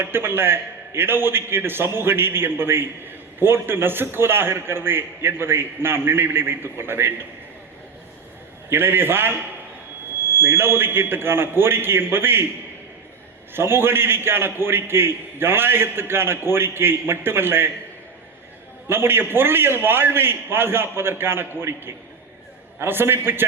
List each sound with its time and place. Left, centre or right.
0.0 s a man's voice: right
8.7 s a man's voice: right
10.4 s a man's voice: right
13.5 s a man's voice: right
18.9 s a man's voice: right